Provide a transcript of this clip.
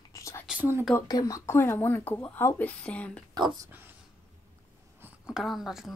I just want to go get my coin. I want to go out with him because my granddad.